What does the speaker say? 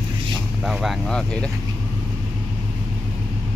Đó, đào vàng nó là thế đấy.